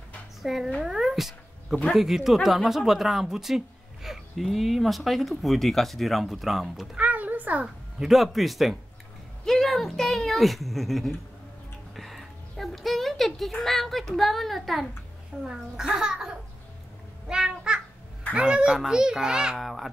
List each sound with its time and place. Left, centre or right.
0.4 s speech: centre
0.8 s cat: centre
1.9 s speech: centre
7.0 s a sound: right
7.6 s speech: centre
11.9 s a sound: centre
15.4 s a child's voice: centre
17.3 s babbling: centre
18.3 s a child's voice: centre
19.6 s speech: centre